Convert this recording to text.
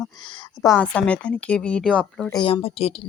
അപ്പോൾ ആ സമയത്ത് എനിക്ക് വീഡിയോ അപ്ലോഡ് ചെയ്യാൻ പറ്റിയിട്ടില്ല.